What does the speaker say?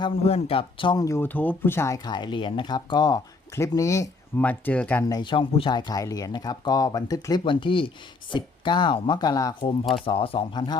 ครับเพื่อนๆกับช่อง YouTube ผู้ชายขายเหรียญนะครับ ก็คลิปนี้มาเจอกันในช่องผู้ชายขายเหรียญนะครับ ก็บันทึกคลิปวันที่ 19 มกราคม พศ